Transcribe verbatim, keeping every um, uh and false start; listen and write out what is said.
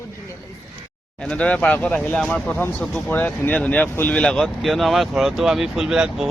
বহুত ধুনীয়া লাগিছে। এনেদৰে পাৰ্কত আহিলে আমাৰ প্ৰথম চকু পৰে ধুনীয়া ধুনীয়া ফুলবিলাকত, কিয়নো আমাৰ ঘৰতো আমি ফুলবিলাক বহুত।